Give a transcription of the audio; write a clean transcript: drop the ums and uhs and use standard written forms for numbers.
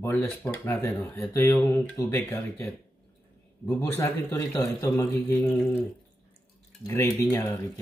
Boneless pork natin. Oh. Ito yung tubig, kakitchen. Bubuhos natin ito rito. Ito magiging gravy niya, kakitchen.